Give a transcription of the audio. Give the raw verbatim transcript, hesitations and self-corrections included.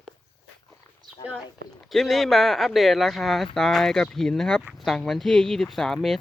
คลิปนี้มาอัปเดตราคาทรายกับหินนะครับ สั่งวันที่ ยี่สิบสาม เม